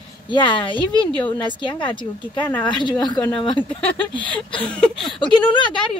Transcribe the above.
Yeah, hivi ndio unasikianga ati ukikaa na watu wako na magari. Ukinunua gari.